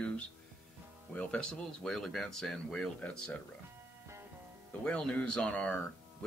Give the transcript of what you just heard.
News, whale festivals, whale events, and whale etc. The whale news on our